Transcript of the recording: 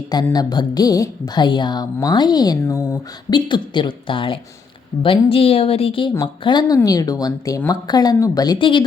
ತನ್ನ ಬಗ್ಗೆ ಭಯ, ಮಾಯೆಯನ್ನು ಬಿತ್ತುತ್ತಿರುತ್ತಾಳೆ. ಬಂಜೆಯವರಿಗೆ ಮಕ್ಕಳನ್ನು ನೀಡುವಂತೆ ಮಕ್ಕಳನ್ನು ಬಲಿ ತೆಗೆದು.